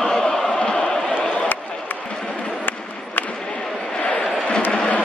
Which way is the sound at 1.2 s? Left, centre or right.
Left.